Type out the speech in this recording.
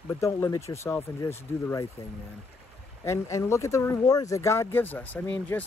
But don't limit yourself and just do the right thing, man. And look at the rewards that God gives us. I mean, just